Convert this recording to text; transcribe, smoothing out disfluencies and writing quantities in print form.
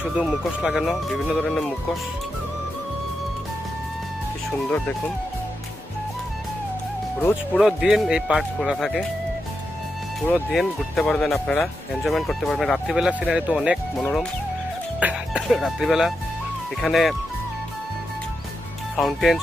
শুধু মুখোশ লাগানো, বিভিন্ন ধরনের মুখোশ, কি সুন্দর দেখুন। রোজ পুরো দিন এই পার্ক খোলা থাকে, পুরো দিন ঘুরতে পারবেন আপনারা, এনজয়মেন্ট করতে পারবেন। রাত্রিবেলা সিনারি তো অনেক মনোরম। রাত্রিবেলা এখানে ফাউন্টেন।